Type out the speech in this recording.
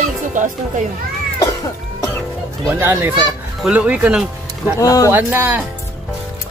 Suka, aston kayo. Wala na sa Wala uy ka ng nakuan na.